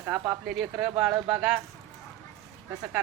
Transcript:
आपापले लेकरं बाळ बघा कसं.